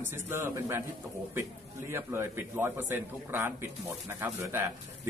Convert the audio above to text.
Sizzler เป็นแบรนด์ที่โอ้โหปิดเรียบเลยปิด 100%ทุกร้านปิดหมดนะครับเหลือแต่